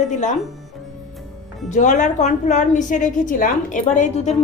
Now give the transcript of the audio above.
দিলাম। জল আর কর্নফ্লাওয়ার মিশিয়ে রেখেছিলাম। এবার এই দুধের।